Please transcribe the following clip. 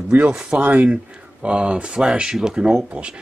Real fine, flashy looking opals.